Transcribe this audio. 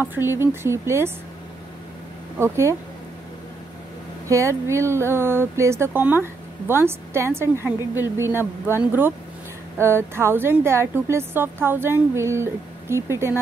After leaving 3 place. Okay, here we'll place the comma. Ones, tens and hundred will be in a one group. Thousand, there are two places of thousand, we'll keep it in a